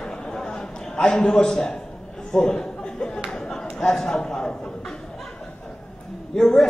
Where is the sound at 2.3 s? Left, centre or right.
Centre.